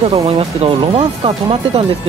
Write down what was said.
だと思いますけど、ロマンスカー止まってたんですけ